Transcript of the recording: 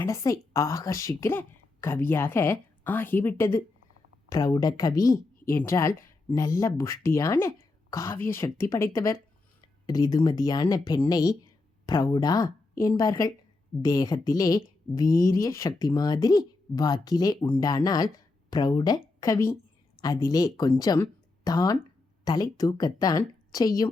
மனசை ஆகர்ஷிக்கிற கவியாக ஆகிவிட்டது. பிரௌட கவி என்றால் நல்ல புஷ்டியான காவிய சக்தி படைத்தவர். ரிதுமதியான பெண்ணை பிரௌடா என்பார்கள். தேகத்திலே வீரிய சக்தி மாதிரி வாக்கிலே உண்டானால் பிரௌட கவி. அதிலே கொஞ்சம் தான் தலை தூக்கத்தான் செய்யும்.